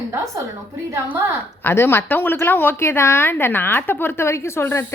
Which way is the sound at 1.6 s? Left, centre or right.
Left.